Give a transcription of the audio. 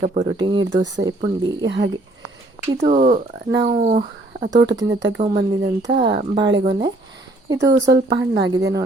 ಪೊರೋಟಿ, ನೀರು ದೋಸೆ, ಪುಂಡಿ ಹಾಗೆ. ಇದು ನಾವು ತೋಟದಿಂದ ತಗೊಂಬಂದಿದಂಥ ಬಾಳೆಗೊನೆ. ಇದು ಸ್ವಲ್ಪ ಹಣ್ಣಾಗಿದೆ ನೋಡಿ.